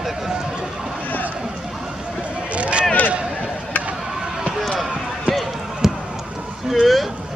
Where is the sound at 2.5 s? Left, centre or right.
Right.